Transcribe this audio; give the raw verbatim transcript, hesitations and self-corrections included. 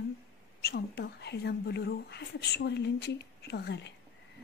شنطة، حزام بوليرو، حسب الشغل اللي انتي شغالاه.